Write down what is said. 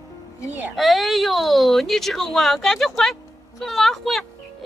你。哎呦，你这个娃，赶紧换，跟娃换。